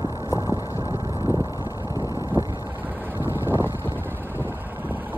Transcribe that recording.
(no speech)